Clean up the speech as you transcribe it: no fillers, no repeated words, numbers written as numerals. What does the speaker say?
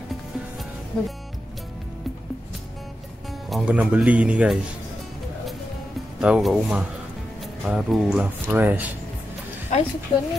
Korang kena beli ni guys. Tahu kat rumah. Barulah fresh. I suka ni.